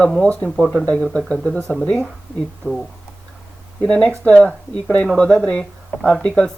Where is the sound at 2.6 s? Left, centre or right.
Left.